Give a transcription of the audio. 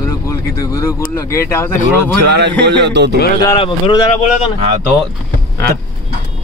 ગુરુકુલ કીધું, ગુરુકુલ નો ગેટ આવશે ને. ગુરુદ્વારા જ બોલ્યો તો તું. ગુરુદ્વારા બોલ્યો તો ને. હા તો. હા.